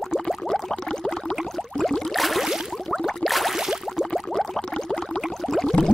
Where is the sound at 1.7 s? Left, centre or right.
Centre.